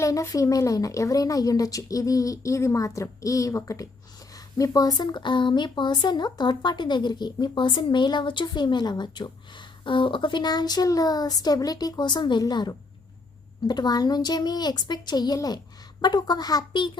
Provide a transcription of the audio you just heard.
అయినా ఫీమేల్ అయినా ఎవరైనా అయ్యుండొచ్చు. ఇది మాత్రం ఈ ఒకటి. మీ person third party దగ్గరికి, మీ పర్సన్ మేల్ అవ్వచ్చు, ఫీమేల్ అవ్వచ్చు, ఒక ఫినాన్షియల్ స్టెబిలిటీ కోసం వెళ్ళారు. బట్ వాళ్ళ నుంచి ఏమీ ఎక్స్పెక్ట్ చెయ్యలే. బట్ ఒక హ్యాపీగా.